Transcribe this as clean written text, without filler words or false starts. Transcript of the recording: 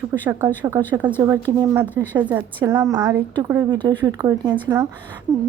শুভ সকাল। সকাল সকাল জোবারকে নিয়ে মাদ্রাসায় যাচ্ছিলাম আর একটু করে ভিডিও শ্যুট করে নিয়েছিলাম।